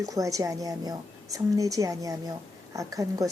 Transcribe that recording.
구하지 아니하며 성내지 아니하며 악한